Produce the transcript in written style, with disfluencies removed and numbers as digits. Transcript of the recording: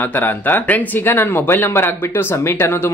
ಯಾವ ತರ ಅಂತ. ಫ್ರೆಂಡ್ಸ್, ಈಗ ನಾನು ಮೊಬೈಲ್ ನಂಬರ್ ಹಾಕ್ಬಿಟ್ಟು ಸಬ್ಮಿಟ್ ಅನ್ನೋದು.